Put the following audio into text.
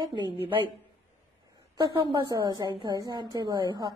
Mình bị bệnh. Tôi không bao giờ dành thời gian chơi bời hoặc.